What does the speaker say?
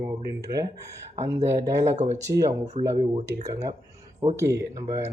அப்படின்ற அந்த டைலாக்கை வச்சு அவங்க ஃபுல்லாகவே ஓட்டியிருக்காங்க. ஓகே, நம்ம.